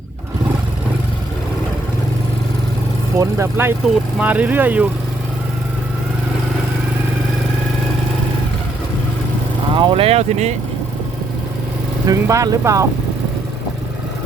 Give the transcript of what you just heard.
ฝนแบบไล่ตูดมาเรื่อยๆอยู่ เอาแล้วทีนี้ ถึงบ้านหรือเปล่า